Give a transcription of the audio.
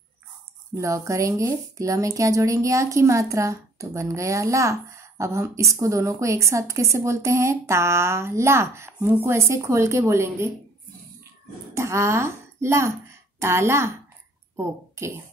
ल करेंगे, ल में क्या जोड़ेंगे? आ की मात्रा, तो बन गया ला। अब हम इसको दोनों को एक साथ कैसे बोलते हैं? ताला। मुंह को ऐसे खोल के बोलेंगे, ताला, ताला। ओके।